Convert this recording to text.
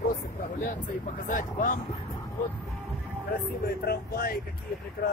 Просто прогуляться и показать вам вот красивые трамваи, какие прекрасные.